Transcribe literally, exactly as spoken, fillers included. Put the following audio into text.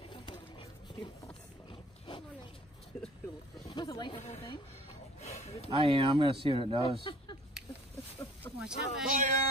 Was it light the whole thing? I am. I'm gonna see what it does. Watch out, buddy.